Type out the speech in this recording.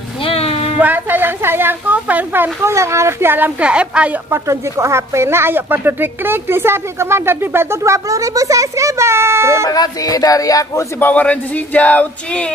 Buat sayang-sayangku, fan-fanku yang ada di alam gaib, ayo podo njikuk HP-na, ayo podo diklik, di share, di komen, dan dibantu 20.000 subscriber. Terima kasih dari aku si Power Rangers hijau.